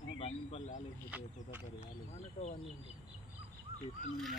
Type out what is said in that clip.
బంగినపల్లి లేకపోతే తోతాపరి? మనకు అవన్నీ. తీసుకున్నది.